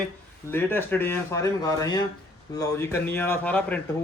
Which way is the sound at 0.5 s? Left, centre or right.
Centre.